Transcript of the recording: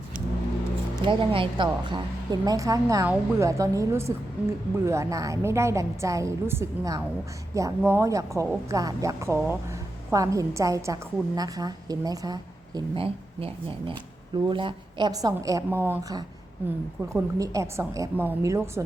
แล้วยังไงต่อคะเห็นไหมคะเหงาเบื่อตอนนี้รู้สึกเบื่อหน่ายไม่ได้ดังใจ รู้สึกเหงา อยากง้ออยากขอโอกาส อยากขอความเห็นใจจากคุณนะคะ เห็นไหมคะ เห็นไหมเนี่ยเนี่ยเนี่ยรู้แล้วแอบส่องแอบมองค่ะ คนคนนี้แอบส่องแอบมองมีโลกส่วน